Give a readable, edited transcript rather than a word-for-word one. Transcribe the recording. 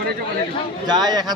যায়।